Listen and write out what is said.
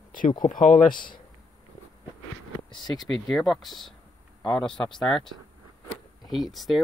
Two cup holders, 6-speed gearbox, auto stop start, heated steering.